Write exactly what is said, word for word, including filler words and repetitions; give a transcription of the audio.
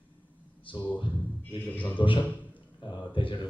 So വീണ്ടും സന്തോഷം. തേജയുടെ.